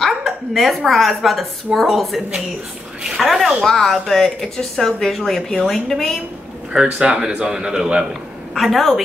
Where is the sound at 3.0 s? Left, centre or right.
Centre.